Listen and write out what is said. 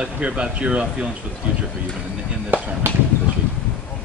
Like to hear about your feelings for the future for you in this tournament this week.